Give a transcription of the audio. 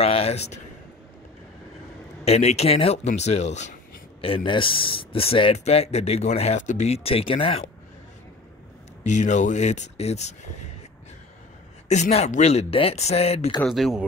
And they can't help themselves. And that's the sad fact that they're going to have to be taken out. You know, it's not really that sad because they were